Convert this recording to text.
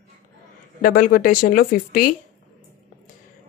Double కొటేషన్లో 50.